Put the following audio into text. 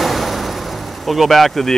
We'll go back to the